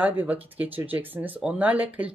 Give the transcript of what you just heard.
Bir vakit geçireceksiniz. Onlarla kaliteli